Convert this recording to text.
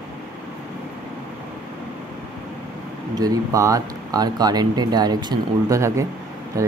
যদি পাথ আর কারেন্টের ডাইরেকশন উল্টো থাকে, তাহলে।